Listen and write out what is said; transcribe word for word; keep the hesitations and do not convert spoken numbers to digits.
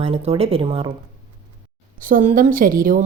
ബഹുമാനത്തോടെ പെരുമാറൂ. സ്വന്തം ശരീരവും.